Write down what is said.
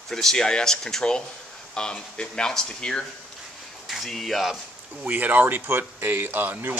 For the CIS control, it mounts to here. We had already put a new